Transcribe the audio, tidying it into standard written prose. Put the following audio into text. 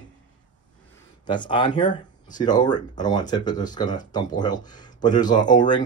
That's on here. See the O-ring? I don't want to tip it, it's gonna dump oil. But there's an O-ring.